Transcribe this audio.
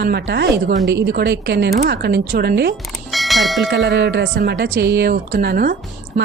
అనమాట. ఇదిగోండి, ఇది కూడా ఎక్కాను నేను. అక్కడ నుంచి చూడండి, purple colour dress అనమాట. చెయ్యి ఊపుతున్నాను. మా